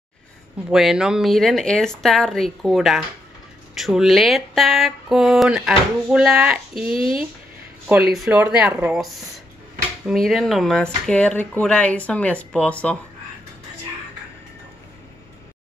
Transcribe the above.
Bueno, miren esta ricura. Chuleta con arúgula y coliflor de arroz. Miren nomás qué ricura hizo mi esposo.